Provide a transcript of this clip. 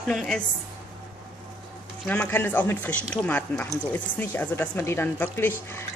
Ist. Na, man kann das auch mit frischen Tomaten machen, so ist es nicht. Also, dass man die dann wirklich